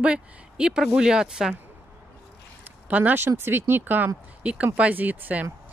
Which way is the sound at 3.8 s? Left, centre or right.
Right.